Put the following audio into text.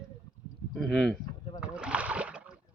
হুম।